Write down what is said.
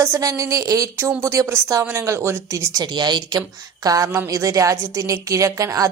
പ്രസിഡന്റിന്റെ ഏറ്റവും പുതിയ പ്രസ്താവനകൾ ഒരു തിരിച്ചടിയായിരിക്കും. കാരണം ഇത് രാജ്യത്തിന്റെ കിഴക്കൻ